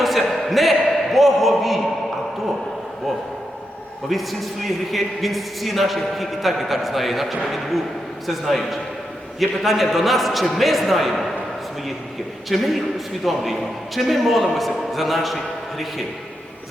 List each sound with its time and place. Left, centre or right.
0.0 s a sound: centre
4.1 s a man's voice: centre
12.5 s a man's voice: centre